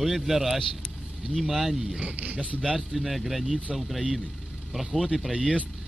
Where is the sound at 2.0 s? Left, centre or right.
Right.